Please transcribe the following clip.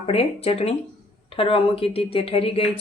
આપણે ચટણી ઠરવા મૂકી હતી તે ઠરી ગઈ.